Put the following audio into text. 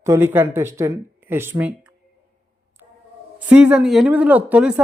తొలి contestant Yashmi. Season 8లో తొలిసారి.